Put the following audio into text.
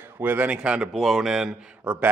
With any kind of blown in or